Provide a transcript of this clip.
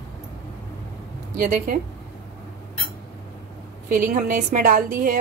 ये देखें, फिलिंग हमने इसमें डाल दी है।